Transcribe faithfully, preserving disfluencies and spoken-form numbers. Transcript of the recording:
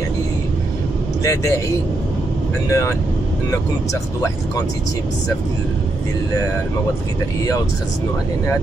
يعني لا داعي ان انكم تاخذوا واحد ال quantité بزاف ديال المواد الغذائية وتخزنوها، لأن.